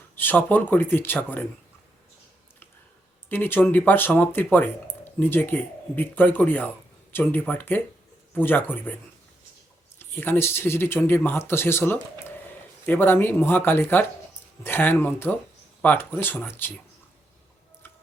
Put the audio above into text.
সফল করিতে ইচ্ছা করেন, তিনি চণ্ডীপাঠ সমাপ্তির পরে নিজেকে বিক্রয় করিয়াও চণ্ডীপাঠকে পূজা করিবেন। এখানে শ্রী শ্রী চণ্ডীর মাহাত্ম্য শেষ হলো। এবার আমি মহাকালিকার ধ্যান মন্ত্র পাঠ করে শোনাচ্ছি।